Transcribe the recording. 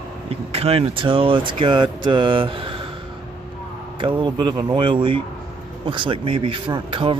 You can kind of tell it's got a little bit of an oil leak. Looks like maybe front cover.